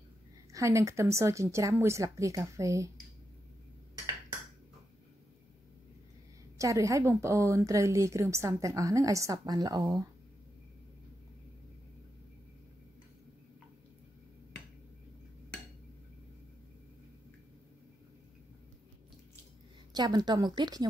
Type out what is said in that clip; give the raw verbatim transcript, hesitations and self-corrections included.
ហើយនិងខ្ទឹមសចិញ្ច្រាំមួយស្លាបព្រាកាហ្វេ។ ចារួចហើយបងប្អូនត្រូវលាយគ្រឿងផ្សំទាំងអស់ហ្នឹងឲ្យសព្វបានល្អ។ ចាបន្តមកទៀតខ្ញុំ